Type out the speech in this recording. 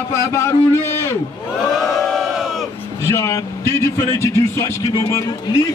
Faz barulho! Já, quem diferente disso, acho que meu mano.